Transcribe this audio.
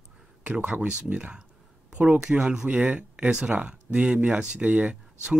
기록하고 있습니다. 포로 귀환 후에 에스라, 느헤미야 시대에